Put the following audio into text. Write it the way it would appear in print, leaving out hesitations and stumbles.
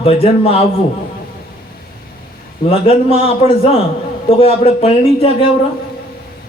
ભજનમાં આવવું. લગ્નમાં આપણે જા તો કોઈ આપણે પૈણી ક્યાં કેવરા?